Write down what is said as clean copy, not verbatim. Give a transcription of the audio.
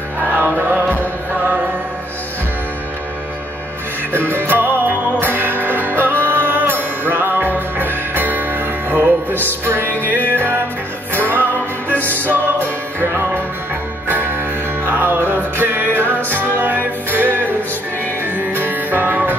Out of us. And all around, hope is springing up from this old ground. Out of chaos, life is being found.